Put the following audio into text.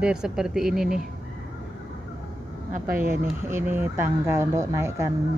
Seperti ini nih. Apa ya ini? Ini tangga untuk naikkan.